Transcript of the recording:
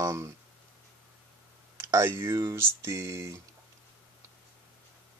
I used the